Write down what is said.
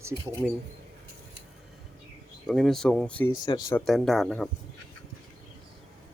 16 มิล ตรงนี้เป็นทรง CZ Standard นะครับ